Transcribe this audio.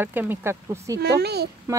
Que mi cactusito. Mami.